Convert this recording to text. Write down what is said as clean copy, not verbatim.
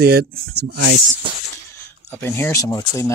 See it, some ice up in here, so I'm going to clean that.